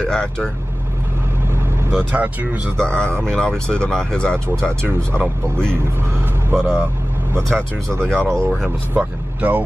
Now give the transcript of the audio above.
Actor. The tattoos is the, I mean, obviously they're not his actual tattoos, I don't believe, but the tattoos that they got all over him is fucking dope.